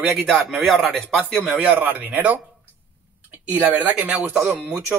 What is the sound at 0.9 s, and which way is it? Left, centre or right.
Speech, centre.